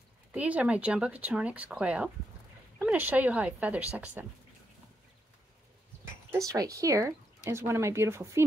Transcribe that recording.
These are my jumbo Coturnix quail. I'm going to show you how I feather sex them. This right here is one of my beautiful females.